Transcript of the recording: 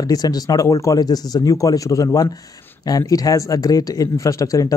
Decent. It's not an old college. This is a new college, 2001, and it has a great infrastructure in terms.